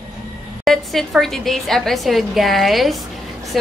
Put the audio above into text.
That's it for today's episode, guys.